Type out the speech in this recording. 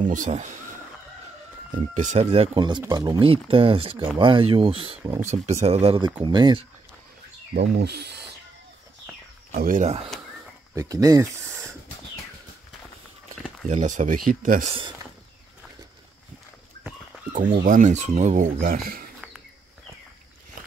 Vamos a empezar ya con las palomitas, caballos. Vamos a empezar a dar de comer. Vamos a ver a Pequinés y a las abejitas cómo van en su nuevo hogar.